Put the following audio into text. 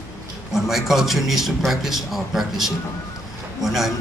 When my culture needs to practice, I'll practice it. When I'm